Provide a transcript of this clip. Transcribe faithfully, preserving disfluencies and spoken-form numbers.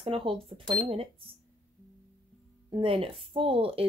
It's gonna hold for twenty minutes. And then full is